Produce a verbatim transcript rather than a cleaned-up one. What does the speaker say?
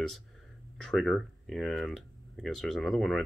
Trigger, and I guess there's another one right